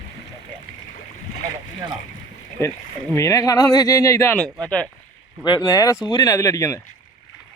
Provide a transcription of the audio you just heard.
മീനെ കാണാന്ന് വെച്ച് കഴിഞ്ഞാൽ ഇതാണ് മറ്റേ നേരെ സൂര്യൻ അതിലടിക്കുന്നത്.